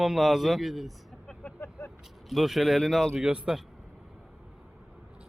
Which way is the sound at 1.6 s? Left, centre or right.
Left.